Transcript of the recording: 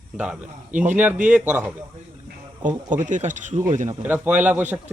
দাঁড়াবে। ইঞ্জিনিয়ার দিয়ে করা হবে। কবে থেকে কাজটা শুরু করেছেন আপনারা? এটা পয়লা বৈশাখ।